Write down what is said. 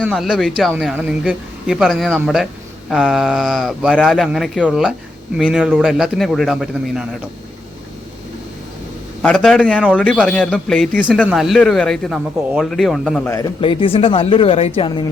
നല്ല വെയിറ്റ് ആവുന്നതാണ്. നിങ്ങൾക്ക് ഈ പറഞ്ഞ നമ്മുടെ വരാൽ അങ്ങനെയൊക്കെയുള്ള മീനുകളിലൂടെ എല്ലാത്തിനെയും കൂടി ഇടാൻ പറ്റുന്ന മീനാണ് കേട്ടോ. അടുത്തായിട്ട് ഞാൻ ഓൾറെഡി പറഞ്ഞായിരുന്നു പ്ലേറ്റീസിന്റെ നല്ലൊരു വെറൈറ്റി നമുക്ക് ഓൾറെഡി ഉണ്ടെന്നുള്ള കാര്യം. പ്ലേറ്റീസിന്റെ നല്ലൊരു വെറൈറ്റിയാണ് നിങ്ങൾ.